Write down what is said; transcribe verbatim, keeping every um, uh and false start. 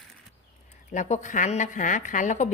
แล้วก็คั้นนะคะ คั้นแล้วก็